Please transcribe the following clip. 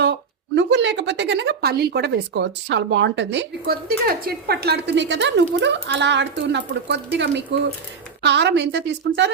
నువ్వులు లేకపోతే కనుక పల్లీలు కూడా వేసుకోవచ్చు, చాలా బాగుంటుంది. కొద్దిగా చిట్పట్లాడుతున్నాయి కదా నువ్వులు, అలా ఆడుతున్నప్పుడు కొద్దిగా మీకు కారం ఎంత తీసుకుంటారో.